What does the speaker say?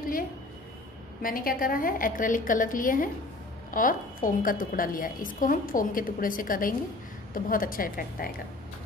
लिए मैंने क्या करा है, एक्रेलिक कलर लिए हैं और फोम का टुकड़ा लिया है। इसको हम फोम के टुकड़े से करेंगे तो बहुत अच्छा इफेक्ट आएगा।